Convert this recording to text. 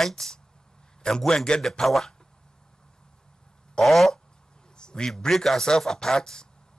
And go and get the power, or we break ourselves apart.